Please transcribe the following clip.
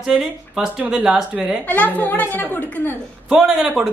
First മുതൽ last വരെ. അല്ല, ഫോൺ എങ്ങനെ കൊടുക്കുന്നത്? ഫോൺ എങ്ങനെ?